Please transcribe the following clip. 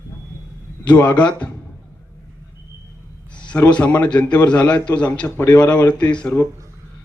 जो आघात सर्वसामान्य जनतेवर झाला आहे, तोच आमच्या परिवारावरती सर्व.